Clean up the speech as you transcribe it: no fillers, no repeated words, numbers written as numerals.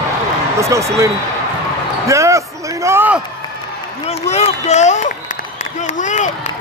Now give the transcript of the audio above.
Let's go, Selena. Yes, Selena! Good rip, girl. Good rip.